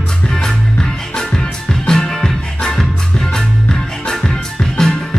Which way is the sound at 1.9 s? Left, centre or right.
Centre.